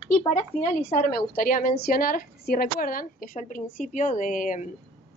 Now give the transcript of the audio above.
Y para finalizar me gustaría mencionar, si recuerdan que yo al principio de